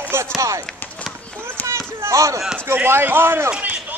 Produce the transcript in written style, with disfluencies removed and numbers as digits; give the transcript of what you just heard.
The tie. On him. Let's go, White. On him.